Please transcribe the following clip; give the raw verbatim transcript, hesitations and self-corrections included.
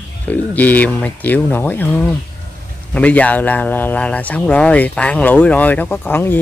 Thứ gì mà chịu nổi không? Mà bây giờ là là là, là xong rồi, tàn lụi rồi, đâu có còn gì.